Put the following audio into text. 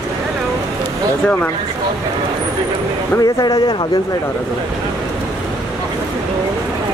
कैसे हो ma'am? Ma'am ये साइड आ जाए, हागेंस लाइट आ रहा था।